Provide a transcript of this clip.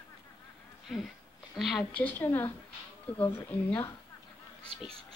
I have just enough to go over enough spaces.